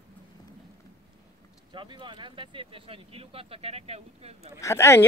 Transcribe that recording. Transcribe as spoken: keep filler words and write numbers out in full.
Csabival nem beszéltél, Sanyi, kilukadt a kereke útközben? Hát ennyi.